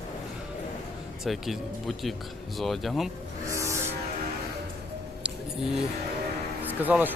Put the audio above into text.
Це якийсь бутік з одягом. І сказали, що